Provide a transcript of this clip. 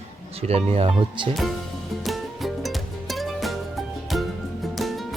সেটা নেওয়া হচ্ছে।